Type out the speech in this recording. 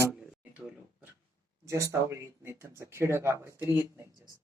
येतो लवकर, जास्त आवळे येत नाहीत. त्यांचं खेडं गाव आहे तरी येत नाही जास्त.